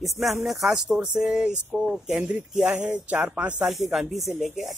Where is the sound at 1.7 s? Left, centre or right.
Centre.